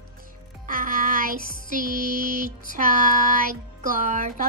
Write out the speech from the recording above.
I see tigers.